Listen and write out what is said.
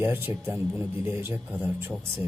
Gerçekten bunu dileyecek kadar çok.